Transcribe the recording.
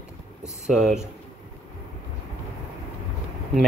Sir.